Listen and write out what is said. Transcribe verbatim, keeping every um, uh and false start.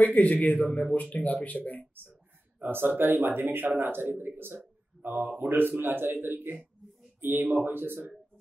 કઈ કઈ જગ્યાએ તમને પોસ્ટિંગ આપી શકાય? સરકારી માધ્યમિક શાળાના આચાર્ય તરીકે સર, મોડલ સ્કૂલના આચાર્ય તરીકે ઈઆઈમાં હોય છે સર.